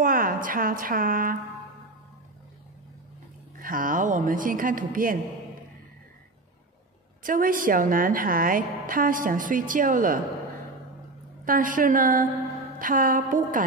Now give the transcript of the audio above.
画叉叉。好，我们先看图片。这位小男孩他想睡觉了，但是呢，他不敢。